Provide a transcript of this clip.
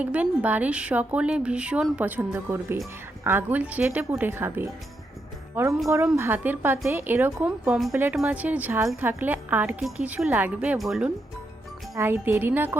দেখবেন বাড়ির সকলে ভীষণ পছন্দ করবে, আঙুল চেটে পুটে খাবে। গরম গরম ভাতের পাতে এরকম পমফ্রেট মাছের ঝাল থাকলে আর কি কিছু লাগবে বলুন? তাই দেরি না।